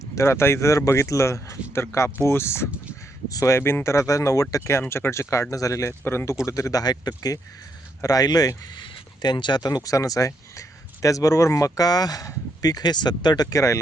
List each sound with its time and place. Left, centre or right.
0.2 s speech: left
3.2 s speech: left
6.1 s speech: left
9.2 s speech: left